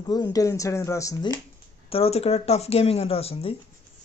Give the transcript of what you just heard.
Intel inside అని రాస్తుంది. తర్వాత ఇక్కడ టఫ్ గేమింగ్ అని రాస్తుంది.